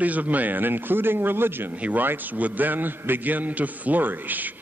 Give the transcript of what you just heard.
Of man, including religion, he writes, would then begin to flourish.